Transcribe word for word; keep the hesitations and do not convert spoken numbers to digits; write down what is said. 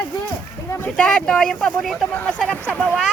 Si Tato, yung paborito mo masarap sa bawa.